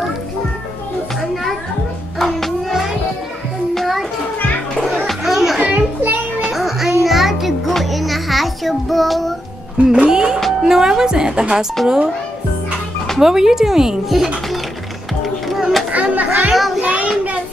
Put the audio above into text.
I'm not to go in the hospital. Me? No, I wasn't at the hospital. What were you doing? Mama, I'm playing the